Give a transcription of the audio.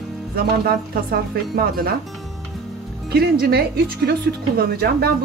Zamandan tasarruf etme adına. Pirincime 3 kilo süt kullanacağım. Ben